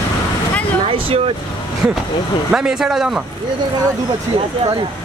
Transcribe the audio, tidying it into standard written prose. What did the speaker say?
Nice shoot. Ma'am ये side आ जाओ ना। ये साइड धूप अच्छी है। सॉरी।